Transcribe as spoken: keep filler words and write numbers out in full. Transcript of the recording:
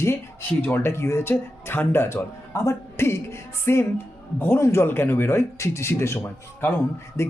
সেই জলটা কী হয়ে যাচ্ছে? ঠান্ডা জল। আবার ঠিক সেম গরম জল কেন বেরোয় ঠিক শীতের সময়? কারণ দেখ।